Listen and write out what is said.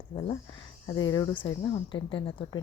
ಇರ್ತೀವಲ್ಲ, ಅದು ಎರಡು ಸೈಡ್ನ ಒಂದು 10 10 ಅಥವಾ 20.